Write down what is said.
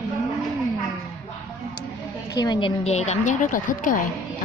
Khi mà nhìn về cảm giác rất là thích các bạn.